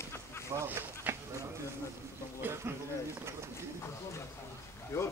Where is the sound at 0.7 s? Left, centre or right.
Right.